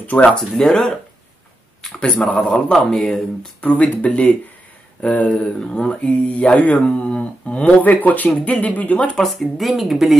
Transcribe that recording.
Tu vois, c'est de l'erreur. Après, غلطة, mais prouver بلي il y a eu un mauvais coaching dès le début du match parce que dès.